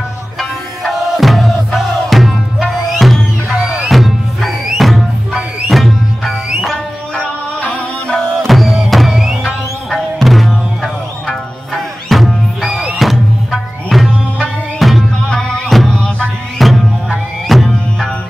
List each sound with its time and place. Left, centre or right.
0.4 s music: centre
3.4 s music: centre
3.9 s music: centre
7.2 s music: centre
8.5 s music: centre
15.1 s music: centre
16.5 s music: centre